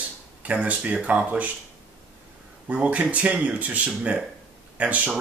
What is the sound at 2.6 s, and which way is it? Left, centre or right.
Speech, right.